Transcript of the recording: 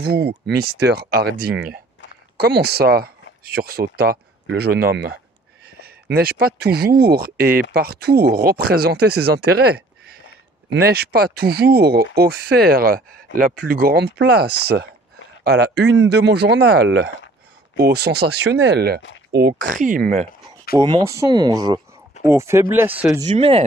Vous, Mr. Harding? Comment ça? Sursauta le jeune homme. N'ai-je pas toujours et partout représenté ses intérêts? N'ai-je pas toujours offert la plus grande place à la une de mon journal, au sensationnel, aux crimes, aux mensonges, aux faiblesses humaines?